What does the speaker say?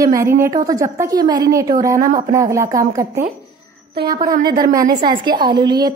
ये मैरिनेट हो, तो जब तक ये मैरिनेट हो रहा है ना, हम अपना अगला काम करते हैं। तो यहाँ पर हमने दरमियाने साइज के आलू लिए।